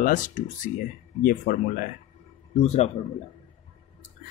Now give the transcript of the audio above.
Plus 2ca, ये formula है। दूसरा फॉर्मूला।